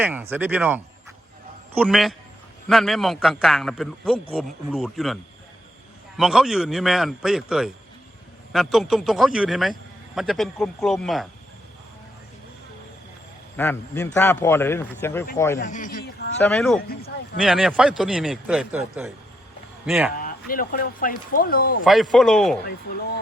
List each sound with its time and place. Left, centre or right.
0.0 s a man's voice: centre
13.6 s speech: centre
15.5 s a man's voice: left
16.4 s a man's voice: centre
20.1 s speech: left
21.8 s a man's voice: centre